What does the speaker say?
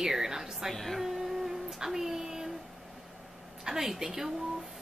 And I'm just like, I mean, I know you think you're a wolf.